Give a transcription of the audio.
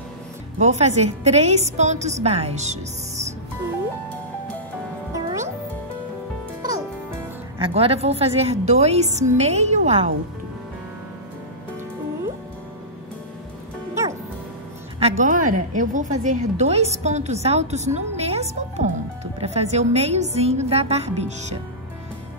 Vou fazer 3 pontos baixos. 1, 2, 3. Agora, vou fazer 2 meio alto. 1, 2. Agora, eu vou fazer 2 pontos altos no mesmo ponto, para fazer o meiozinho da barbicha.